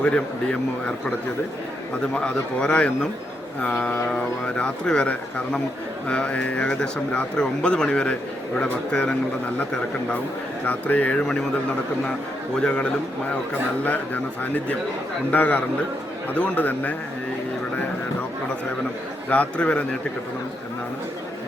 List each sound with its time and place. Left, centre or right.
0.0 s speech: centre
2.1 s speech: centre
10.7 s speech: left
11.2 s speech: centre
12.5 s speech: centre
19.3 s speech: centre